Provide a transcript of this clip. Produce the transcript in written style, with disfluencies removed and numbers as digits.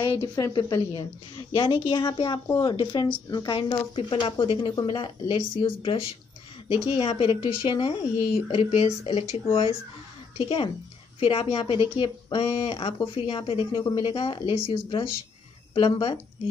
Different people here, यानी कि यहाँ पे आपको different kind of people आपको देखने को मिला। Let's use brush, देखिए यहाँ पे इलेक्ट्रिशियन है, ही repairs electric wires, ठीक है। फिर आप यहाँ पे देखिए, आपको फिर यहाँ पे देखने को मिलेगा let's use brush, plumber.